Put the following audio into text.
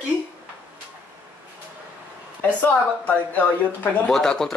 Aqui. É só água. Tá, e eu tô pegando. Vou botar contra.